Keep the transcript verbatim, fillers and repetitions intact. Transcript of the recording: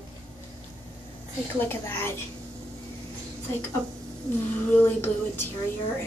Like, look at that. It's like a really blue interior.